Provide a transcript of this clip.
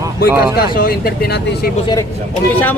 Boy Kaskas. So entertain natin si Boss Eric. Umpisa mo.